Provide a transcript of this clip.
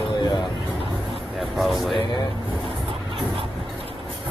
Really, Yeah, probably. Sustain it.